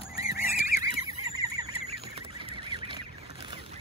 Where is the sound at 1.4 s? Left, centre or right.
Centre.